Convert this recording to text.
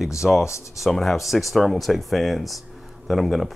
Exhaust. So I'm gonna have 6 Thermaltake fans that I'm gonna